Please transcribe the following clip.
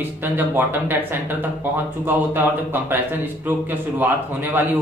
Piston जब bottom dead centre तक पहुंच चुका होता है और जब कंप्रेशन स्ट्रोक की शुरुआत होने वाली।